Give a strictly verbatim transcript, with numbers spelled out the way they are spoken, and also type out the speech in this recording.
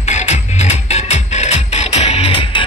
(no speech)